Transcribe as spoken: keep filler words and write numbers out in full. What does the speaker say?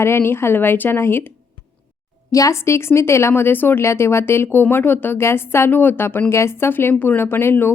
वाऱ्याने हलवायच्या नाहीत. या स्टिक्स मी तेलामध्ये सोडल्या तेव्हा तेल कोमट होतं, गॅस चालू होता, पण गॅसचा फ्लेम पूर्णपणे लो.